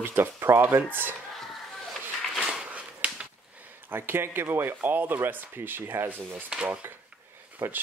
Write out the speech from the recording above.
De Provence. I can't give away all the recipes she has in this book, but